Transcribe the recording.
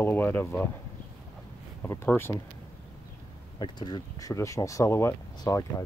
Silhouette of a person, like the traditional silhouette. So I